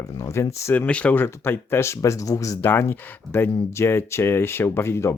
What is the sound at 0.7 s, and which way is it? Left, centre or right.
Speech, centre.